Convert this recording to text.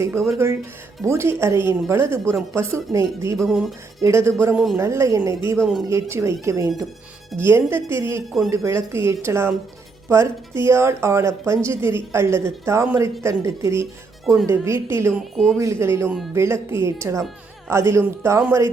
செய்பவர்கள் பூஜை அறையின் வலதுபுறம் பசு நெய் தீபமும் இடதுபுறமும் நல்ல எண்ணெய் தீபமும் ஏற்றி வைக்க வேண்டும். எந்த திரியை கொண்டு விளக்கு ஏற்றலாம்? பருத்தியால் ஆன பஞ்சு திரி அல்லது தாமரை தண்டு திரி கொண்டு வீட்டிலும் கோவில்களிலும் விளக்கு ஏற்றலாம். அதிலும் தாமரை